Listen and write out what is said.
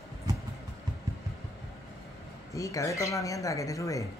Sí, cada vez con mami, anda, que te sube.